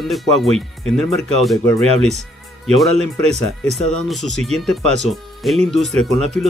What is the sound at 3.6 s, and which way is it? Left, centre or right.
Speech, centre.